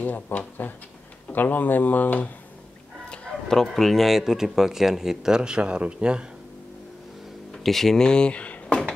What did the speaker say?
Apakah kalau memang trouble-nya itu di bagian heater, seharusnya di sini.